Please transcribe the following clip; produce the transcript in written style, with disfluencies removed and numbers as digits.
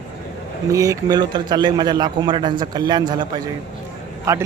मी एक मेलो तर चालेल, माझ्या लाखो मराठ्यांचं कल्याण झालं पाहिजे. पाटील.